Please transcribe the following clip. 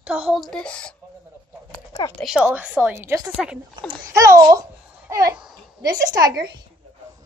To hold this craft. I shall show you just a second. Hello. Anyway, this is Tiger.